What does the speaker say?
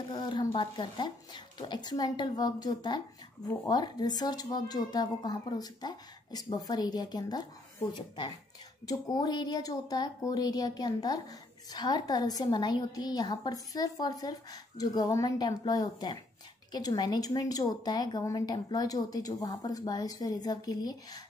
अगर हम बात करते हैं तो एक्सपेरिमेंटल वर्क जो होता है वो और रिसर्च वर्क जो होता है वो कहाँ पर हो सकता है, इस बफर एरिया के अंदर हो सकता है। जो कोर एरिया जो होता है, कोर एरिया के अंदर हर तरह से मनाही होती है। यहाँ पर सिर्फ और सिर्फ जो गवर्नमेंट एम्प्लॉय होते हैं, ठीक है, जो मैनेजमेंट जो होता है, गवर्नमेंट एम्प्लॉय जो होते हैं, जो वहाँ पर उस बायोस्फीयर रिजर्व के लिए।